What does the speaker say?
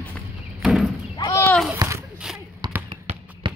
Oh.